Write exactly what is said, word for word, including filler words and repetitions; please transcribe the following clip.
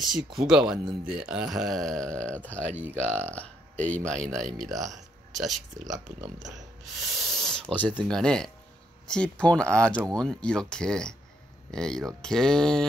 구가 왔는데 아하, 다리가 A 마이너입니다. 자식들, 나쁜 놈들. 어쨌든 간에 티폰 아종은 이렇게, 예, 이렇게.